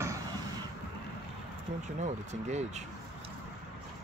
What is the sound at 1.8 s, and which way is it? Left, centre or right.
Speech, right.